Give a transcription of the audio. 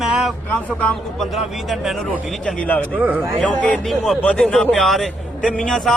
میں کم سے کم کوئی 15-20 دن مینوں روٹی نہیں چنگی لگدی، کیونکہ اینی محبت، اینا پیار اے۔ تے میاں صاحب۔